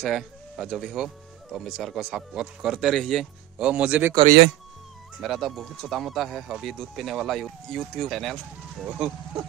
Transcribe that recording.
है, और जो भी हो तो मिस्टर को सपोर्ट करते रहिए और मुझे भी करिए। मेरा तो बहुत छोटा मोटा है अभी दूध पीने वाला यूट्यूब चैनल।